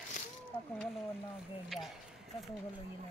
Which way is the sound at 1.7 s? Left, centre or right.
Centre.